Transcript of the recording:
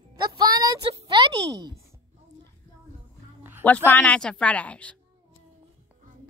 The Five Nights at Freddy's. What's Five Nights at Freddy's?